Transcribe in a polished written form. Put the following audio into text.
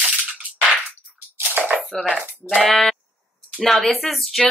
So that's that. Now this is just